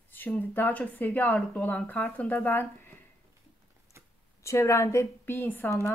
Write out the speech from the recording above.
Şimdi daha çok sevgi ağırlıklı olan kartında ben çevrende bir insanla